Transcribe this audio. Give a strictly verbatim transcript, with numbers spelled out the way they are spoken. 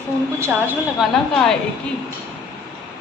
Phone को charge में लगाना कहाँ है एक ही।